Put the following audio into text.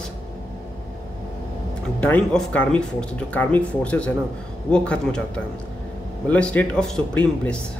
Dying of karmic force, जो कार्मिक forces है ना वो खत्म हो जाता है, मतलब state of supreme bliss.